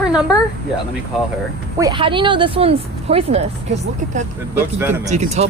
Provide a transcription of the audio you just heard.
Her number? Yeah, let me call her. Wait, how do you know this one's poisonous? Because look at that. It looks venomous. You can tell.